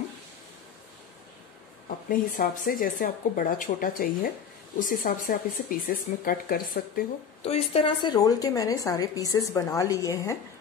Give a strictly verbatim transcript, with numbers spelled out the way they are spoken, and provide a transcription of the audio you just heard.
अपने हिसाब से, जैसे आपको बड़ा छोटा चाहिए उस हिसाब से आप इसे पीसेस में कट कर सकते हो। तो इस तरह से रोल के मैंने सारे पीसेस बना लिए हैं।